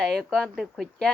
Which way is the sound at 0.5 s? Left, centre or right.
Centre.